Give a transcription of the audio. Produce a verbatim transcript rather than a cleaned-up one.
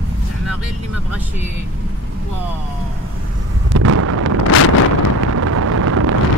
زعما غير اللي ما بغاش. واو.